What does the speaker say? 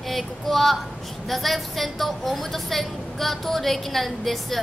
ここは太宰府線と大牟田線が通る駅なんです。